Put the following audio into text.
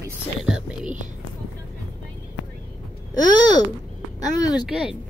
Set it up, baby. Ooh, that movie was good.